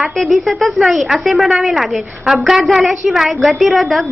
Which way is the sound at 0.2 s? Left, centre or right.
Centre.